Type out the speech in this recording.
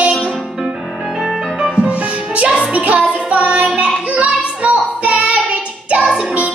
Just because you find that life's not fair, it doesn't mean